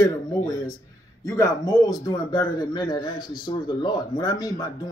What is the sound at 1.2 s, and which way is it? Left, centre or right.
Speech, centre.